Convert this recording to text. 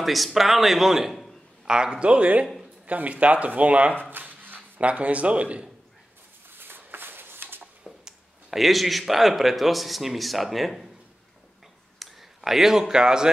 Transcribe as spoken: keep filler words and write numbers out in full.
Tej správnej vlne. A kto vie, kam ich táto vlna nakoniec dovedie. A Ježiš práve preto si s nimi sadne a jeho kázeň